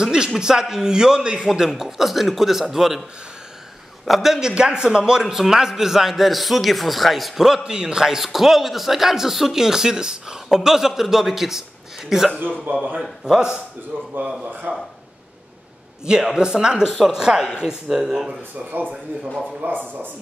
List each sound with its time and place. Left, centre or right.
0.0 s speech: centre
1.7 s a man's voice: centre
4.1 s a man's voice: centre
4.4 s a man's voice: right; by 7.4 s centre
7.4 s a man's voice: centre
12.7 s a man's voice: right
13.0 s speech: centre
13.9 s speech: right
14.7 s speech: right
16.3 s speech: right
18.6 s speech: right
19.6 s speech: right